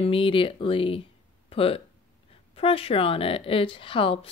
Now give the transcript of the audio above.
Immediately put pressure on it. It helps.